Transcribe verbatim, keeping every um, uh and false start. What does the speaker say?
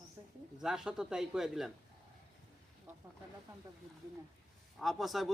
যা সত্য তাই কয়ে দিলাম। অপচয়।